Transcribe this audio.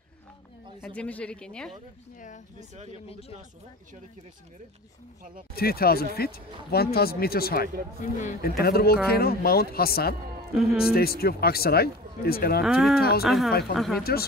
Әдемі жер екен, иә? Kiliseler yapıldıktan sonra içerideki resimleri 3000 feet, 1000 meters high. In another volcano, Mount Hasan, state city of Aksaray, is around 3500 meters.